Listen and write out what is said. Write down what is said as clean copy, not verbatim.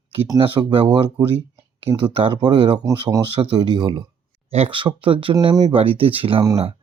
কীটনাশক ব্যবহার করি, কিন্তু তারপরেও এরকম সমস্যা তৈরি হলো। এক সপ্তাহের জন্য আমি বাড়িতে ছিলাম না।